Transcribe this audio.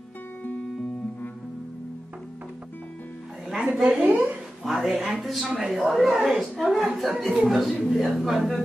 Adelante. Adelante, son María Dolores. Hola. ¿Cuánto tiempo sin vernos?